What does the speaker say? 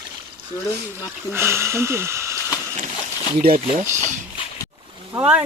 చూడు. వీడియో అట్లే.